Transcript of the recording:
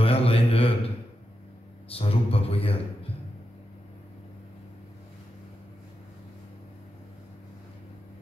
Är alla i nöd som ropar på hjälp.